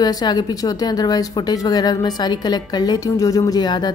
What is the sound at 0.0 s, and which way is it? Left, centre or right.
A woman's voice, left.